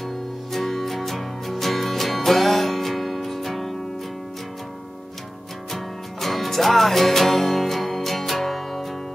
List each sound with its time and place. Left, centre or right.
0.5 s music: centre
6.2 s music: centre